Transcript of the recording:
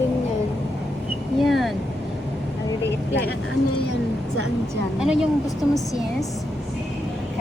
Yan. Yan. Maliliit lang. Eh, ano yan? Saan dyan? Ano yung gusto mo, sis?